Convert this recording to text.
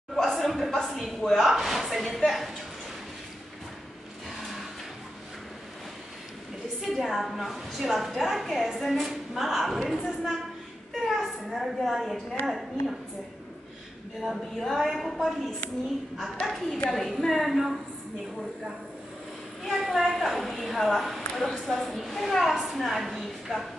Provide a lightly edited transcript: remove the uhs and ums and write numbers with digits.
A 7 trpaslíků, jo? Sedněte. Tak. Kdysi dávno žila v daleké zemi malá princezna, která se narodila jedné letní noci. Byla bílá jako padlý sníh a tak jí dali jméno Sněhurka. Jak léta ubíhala, rostla z ní krásná dívka.